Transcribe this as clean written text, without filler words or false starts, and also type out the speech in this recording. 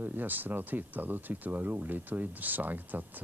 Gästerna och tittade och tyckte det var roligt och intressant att